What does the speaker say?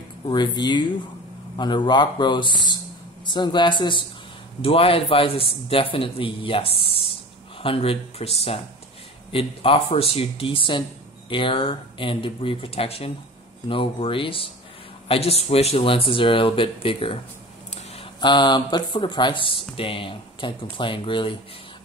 Review on the ROCKBROS sunglasses. Do I advise this? Definitely yes, 100%. It offers you decent air and debris protection, no worries. I just wish the lenses are a little bit bigger. But for the price, damn, can't complain really.